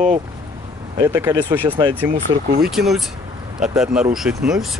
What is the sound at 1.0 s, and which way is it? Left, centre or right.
Speech, centre.